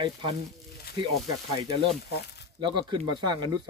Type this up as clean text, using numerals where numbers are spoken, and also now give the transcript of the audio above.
พันธุ์ที่ออกจากไข่จะเริ่มเพาะ แล้วก็ขึ้นมาสร้างอนุส